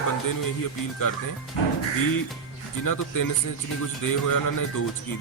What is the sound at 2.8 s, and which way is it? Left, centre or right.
Speech, left.